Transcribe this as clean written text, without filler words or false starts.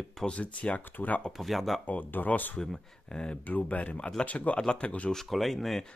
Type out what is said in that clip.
Pozycja, która opowiada o dorosłym Blueberrym. A dlaczego? A dlatego, że już kolejny